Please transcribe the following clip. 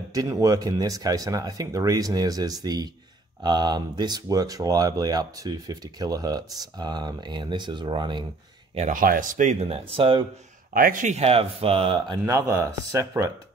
It didn't work in this case, and I think the reason is this works reliably up to 50 kilohertz, and this is running at a higher speed than that. So I actually have another separate